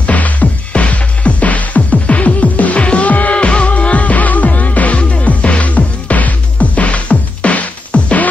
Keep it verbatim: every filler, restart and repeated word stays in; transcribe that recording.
(no speech)